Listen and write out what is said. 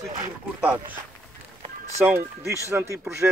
Aqui recortados. São dichos antiprojétil.